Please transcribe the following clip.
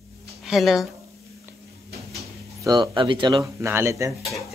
Hello. तो अभी चलो नहा लेते हैं।